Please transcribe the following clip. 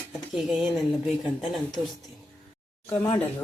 ಅದಕ್ಕೆ ಈಗ ಏನೆಲ್ಲ ಬೇಕಂತ ನಾನು ತೋರಿಸ್ತೀನಿ. ಸುಕ್ಕ ಮಾಡಲು.